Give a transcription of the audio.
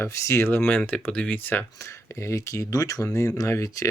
Всі елементи, подивіться, які йдуть, вони навіть.